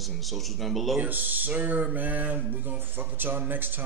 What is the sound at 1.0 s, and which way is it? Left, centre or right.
A man's voice, right.